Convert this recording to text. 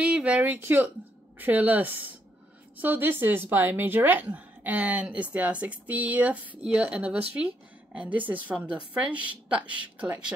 Very cute trailers. So this is by Majorette and it's their 60th year anniversary, and this is from the French Touch collection.